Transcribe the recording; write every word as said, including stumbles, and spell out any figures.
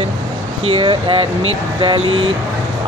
Here at Mid Valley.